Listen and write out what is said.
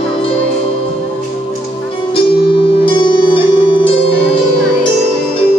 (no speech)